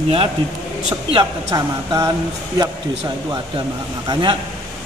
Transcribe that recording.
Di setiap kecamatan, setiap desa itu ada. Makanya.